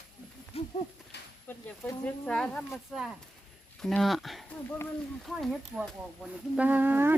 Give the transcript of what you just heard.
เพิ่นอยากไปศึกษาธรรมชาติ เนาะ บ่มันห้อยเห็ดปวกออกบ่นี่ ป้า